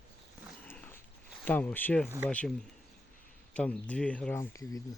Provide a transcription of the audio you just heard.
Там вообще бачимо, там дві рамки видно.